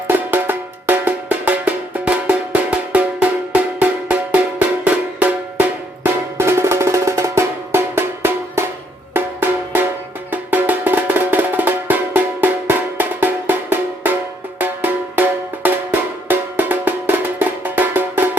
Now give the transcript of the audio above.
(no speech)